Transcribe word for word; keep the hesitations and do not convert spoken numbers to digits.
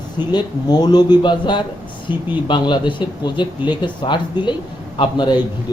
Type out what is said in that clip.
Sylhet Moulvibazar CP বাংলাদেশের project লিখে search দিলেই আপনারা এই ভিডিও।